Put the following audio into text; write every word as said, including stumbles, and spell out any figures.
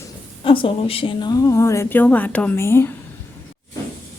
အဲ့ဆိုလို့ရှိရင်တော့တဲ့ပြောပါတော့မယ်။